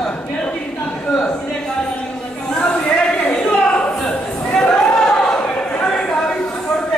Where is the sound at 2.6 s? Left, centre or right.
Left.